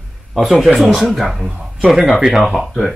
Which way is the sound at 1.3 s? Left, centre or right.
Centre.